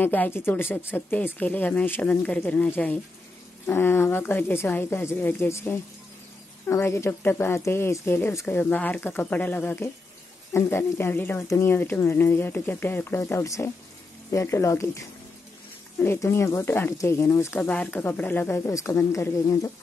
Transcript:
कैची तोड़ सकते हैं, इसके लिए हमेशा बंद कर करना चाहिए। हवा का जैसे, वायु का जैसे आवाज़ टप टप आते हैं, इसके लिए उसका बाहर का कपड़ा लगा के बंद करना चाहिए। வெளியில் துணியை விட்டு மூடணும். We have to keep a cloth outside, we have to lock it. வெளியே துணியை போட்டு அடைச்சி வைக்கணும். उसका बाहर का कपड़ा लगा के उसको बंद कर देंगे तो।